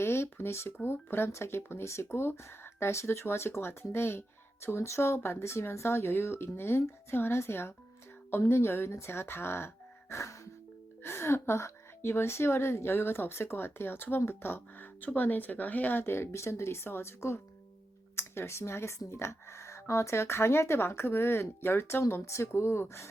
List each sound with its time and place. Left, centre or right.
0.0 s a woman's voice: left
11.0 s a woman's voice: left